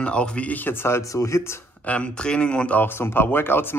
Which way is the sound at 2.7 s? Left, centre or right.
Left.